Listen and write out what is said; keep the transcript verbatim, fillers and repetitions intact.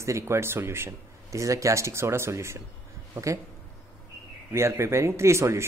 The required solution. This is a caustic soda solution. Okay, we are preparing three solutions.